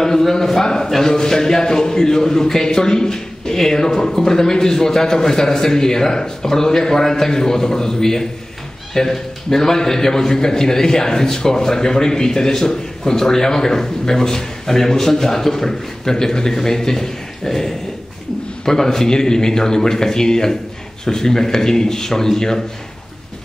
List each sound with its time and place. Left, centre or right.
0.0 s a man's voice: centre